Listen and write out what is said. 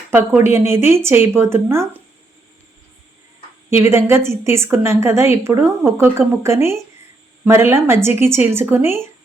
పకోడీ అనేది చేయబోతున్నా. ఈ విధంగా తీసుకున్నాం కదా. ఇప్పుడు ఒక్కొక్క ముక్కని మరలా మజ్జిగి చీల్చుకుని.